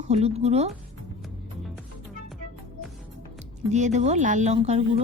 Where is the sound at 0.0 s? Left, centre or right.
Right.